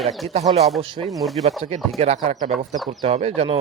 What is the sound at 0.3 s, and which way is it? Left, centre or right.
Speech, right.